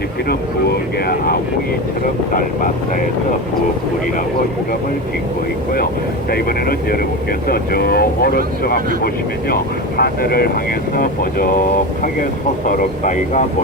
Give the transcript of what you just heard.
피는 부엌의 아궁이처럼 닮았다 해서 부엌불이라고 이름을 짓고 있고요. 자, 이번에는 여러분께서 저 오른쪽 앞을 보시면요, 하늘을 향해서 뽀족하게 솟아오른 바위가.